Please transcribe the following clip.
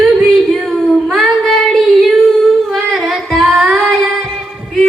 બીજું માંગડિયું વરતાય.